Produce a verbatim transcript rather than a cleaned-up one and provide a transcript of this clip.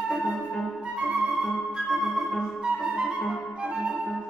(no speech)